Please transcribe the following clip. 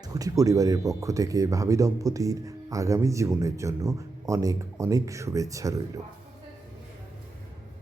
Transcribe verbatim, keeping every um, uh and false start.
কুঠি পরিবারের পক্ষ থেকে ভাবি দম্পতির আগামী জীবনের জন্য অনেক অনেক শুভেচ্ছা রইল।